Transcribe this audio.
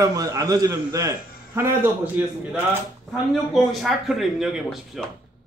안 어지럽는데 하나 더 보시겠습니다. 360 샤크를 입력해 보십시오.